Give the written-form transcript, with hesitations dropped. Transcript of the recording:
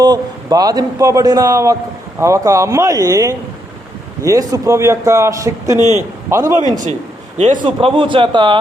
బాధింపబడిన ఒక అమ్మాయి యేసు ప్రభు యొక్క శక్తిని అనుభవించి యేసు ప్రభు చేత.